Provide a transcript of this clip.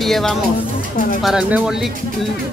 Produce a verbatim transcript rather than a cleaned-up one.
Llevamos para el nuevo